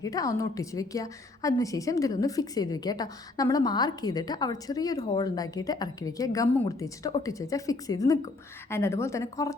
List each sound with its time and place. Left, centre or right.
0.0 s a woman's voice: centre